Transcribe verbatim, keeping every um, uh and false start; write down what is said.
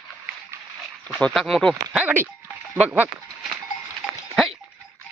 स्वतःक मोठो हाय भाटी, बघ बघ. हे.